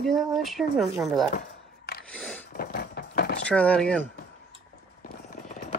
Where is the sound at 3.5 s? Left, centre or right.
Centre.